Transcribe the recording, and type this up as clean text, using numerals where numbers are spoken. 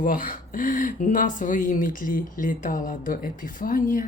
На своїй мітлі літала до Епіфанія.